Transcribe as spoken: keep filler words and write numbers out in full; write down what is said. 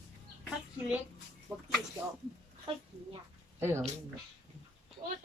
ผักขี้เหล็กบ่กี่จอกผักขี้เนี่ย เออ โอ้